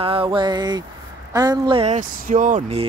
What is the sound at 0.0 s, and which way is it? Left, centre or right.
Speech, right.